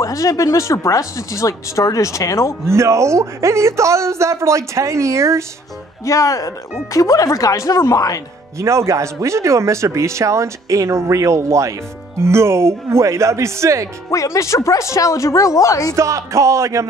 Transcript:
Hasn't it been Mr. Breast since he's, like, started his channel? No, and you thought it was that for like 10 years? Yeah, okay, whatever, guys, never mind. You know, guys, we should do a Mr. Beast challenge in real life. No way, that'd be sick. Wait, a Mr. Breast challenge in real life? Stop calling him